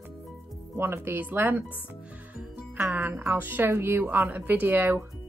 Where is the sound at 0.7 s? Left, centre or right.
Right.